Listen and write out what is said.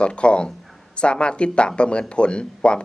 ອດຄ່ອງ, ສາມາດຕິດຕາມປະເມີນຜົນຄວາມ